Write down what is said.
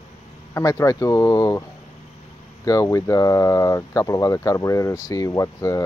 I might try to go with a couple of other carburetors, see what